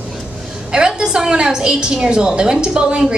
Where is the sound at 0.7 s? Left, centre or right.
Centre.